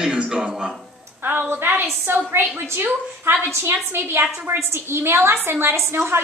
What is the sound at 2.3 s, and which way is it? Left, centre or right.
A woman's voice, right.